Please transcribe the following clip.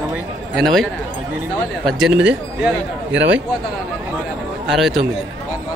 80 18 20 69.